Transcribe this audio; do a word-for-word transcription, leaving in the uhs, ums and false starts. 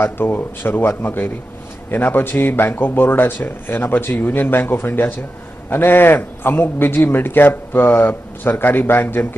વાતો શરૂઆતમાં કરી. એના પછી બેંક ઓફ બરોડા છે, એના પછી union bank of India છે અને અમુક બીજી મિડ કેપ સરકારી બેંક જેમ કે.